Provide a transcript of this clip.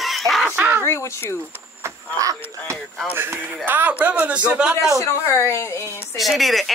And she agree with you. I don't agree with you. I remember the shit. Go put that shit on her and say that. She did.